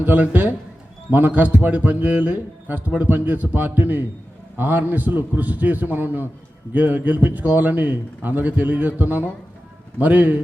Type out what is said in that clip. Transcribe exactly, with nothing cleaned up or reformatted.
పెంచాలంటే మనం కష్టపడి పనిచేయాలి. కష్టపడి పనిచేసే పార్టీని అహర్నిశలు కృషి చేసి మనం గె- గెలిపించుకోవాలని అందరికీ తెలియజేస్తున్నాను. మరి.